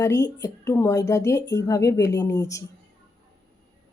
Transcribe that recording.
একটু ময়দা দিয়ে এইভাবে বেলে নিয়েছি।